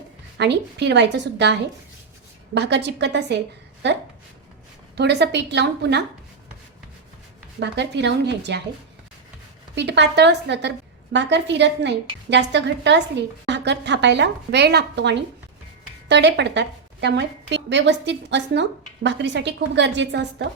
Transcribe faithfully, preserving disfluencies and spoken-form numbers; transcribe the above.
आणि फिरवायचं सुद्धा आहे. भाकर चिपकत असेल तर थोडंसं पीठ लावून पुन्हा भाकर फिरवून घ्यायची आहे. पीठ पातळ असलं तर भाकर फिरत नाही, जास्त घट्ट असली भाकर थापायला वेळ लागतो आणि तडे पडतात. त्यामुळे पीठ व्यवस्थित असणं भाकरीसाठी खूप गरजेचं असतं.